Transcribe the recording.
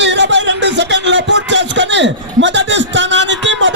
22 సెకండ్లు పూర్తి చేసుకుని మొదటి స్థానానికి.